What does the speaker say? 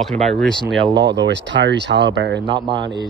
Talking about recently a lot though is Tyrese Haliburton. That man is